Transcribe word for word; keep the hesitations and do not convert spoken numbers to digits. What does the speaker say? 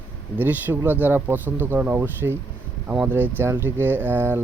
দৃশ্যগুলো যারা পছন্দ করেন অবশ্যই আমাদের এই চ্যানেলটিকে।